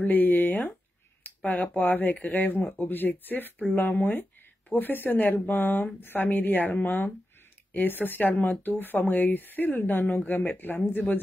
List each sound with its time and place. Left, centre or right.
0.0 s speech: left
1.2 s a sound: left
1.8 s speech: left